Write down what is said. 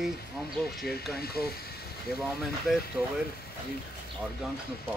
Ամբողջ երկայնքով եւ ամենտեղ թողել իր հարգանքն ու։